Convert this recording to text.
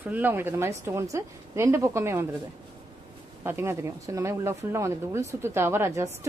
ஃபுல்லாக உங்களுக்கு இந்த மாதிரி ஸ்டோன்ஸ் ரெண்டு பக்கமே வந்துடுது, பார்த்தீங்கன்னா தெரியும். ஸோ இந்த மாதிரி உள்ள ஃபுல்லாக வந்துடுது. உள் சுத்து தவிர ஜஸ்ட்.